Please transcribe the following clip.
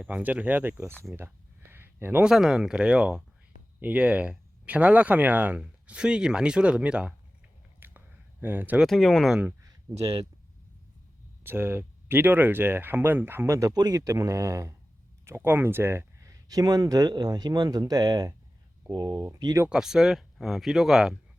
방제를 해야 될 것 같습니다. 예, 농사는 그래요. 이게 편할락 하면 수익이 많이 줄어듭니다. 예, 저 같은 경우는 이제 저 비료를 이제 한 번 더 뿌리기 때문에 조금 이제 힘은 든데, 그 비료 값을 비료가